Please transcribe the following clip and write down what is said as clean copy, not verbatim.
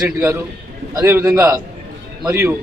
President గారు, అదేవిధంగా మరియు.